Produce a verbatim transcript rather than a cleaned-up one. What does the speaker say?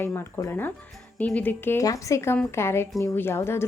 ಮಾಡ್ಕೊಳ್ಳೋಣ. ನೀವು ಇದಕ್ಕೆ ಕ್ಯಾಪ್ಸಿಕಮ್, ಕ್ಯಾರೆಟ್ ನೀವು ಯಾವುದಾದ್ರೂ.